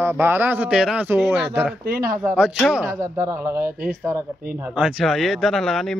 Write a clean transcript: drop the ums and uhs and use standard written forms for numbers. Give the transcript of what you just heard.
1200 1300 है दरख्त। 3000। अच्छा। 3000 दरख्त लगाए थे इस तरह का 3000। अच्छा, ये दरख्त लगाने।